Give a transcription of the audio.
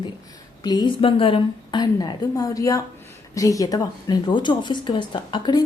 Please బంగారం అన్నాడు మౌర్య. రే ఎతవా, నేను రోజు ఆఫీస్కి వస్తా, అక్కడేం.